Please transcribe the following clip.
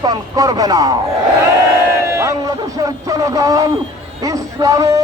করবে না। বাংলাদেশের জনগণ ইসলামের।